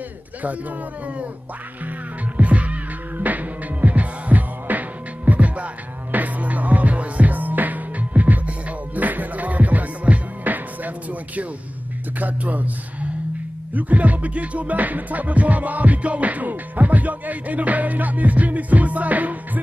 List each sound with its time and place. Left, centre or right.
2.3 s music: right
12.2 s speech: right
13.7 s music: right